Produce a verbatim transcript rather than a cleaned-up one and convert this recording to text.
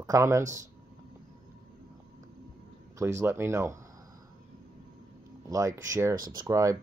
Comments, please let me know. Like, share, subscribe.